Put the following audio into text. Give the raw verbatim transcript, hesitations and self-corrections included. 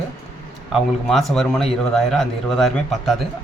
அவங்களுக்கு மாத வருமானம் இருபதாயிரம். அந்த இருபதாயிரமே பத்தாது.